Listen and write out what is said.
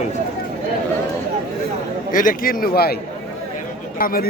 এটা কিনু ভাই। আমার।